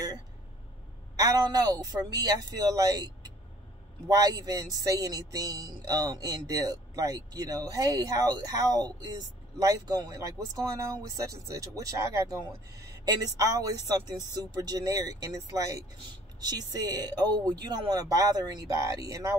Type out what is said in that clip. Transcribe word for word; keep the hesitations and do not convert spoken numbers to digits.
I don't know. For me, I feel like, why even say anything um, in depth? Like, you know, hey, how how is life going? Like, what's going on with such and such? What y'all got going? And it's always something super generic. And it's like, she said, oh, well, you don't want to bother anybody. And I